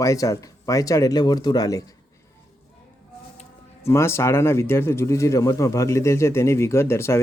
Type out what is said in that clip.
Pie chart. Pie chart એટલે વર્તુળ આલેખ માં શાળાના વિદ્યાર્થીઓ જુદી જુદી રમતમાં ભાગ લીધેલ છે તેની વિગત દર્શાવે.